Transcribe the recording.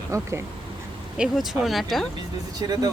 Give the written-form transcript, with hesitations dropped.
ওকে, এই হচ্ছে ওড়নাটা। বিজনেসে ছেড়ে।